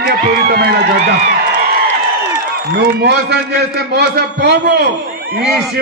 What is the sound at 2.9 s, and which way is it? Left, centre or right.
A man's voice, right.